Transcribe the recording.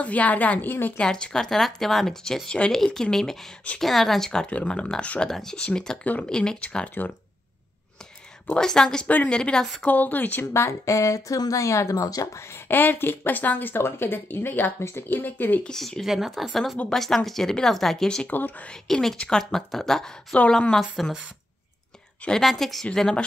Yerden ilmekler çıkartarak devam edeceğiz. Şöyle ilk ilmeğimi şu kenardan çıkartıyorum hanımlar. Şuradan şişimi takıyorum, ilmek çıkartıyorum. Bu başlangıç bölümleri biraz sıkı olduğu için ben tığımdan yardım alacağım. Eğer ki ilk başlangıçta 12 adet ilmek atmıştık. İlmekleri iki şiş üzerine atarsanız bu başlangıç yeri biraz daha gevşek olur. İlmek çıkartmakta da zorlanmazsınız. Şöyle ben tek şiş üzerine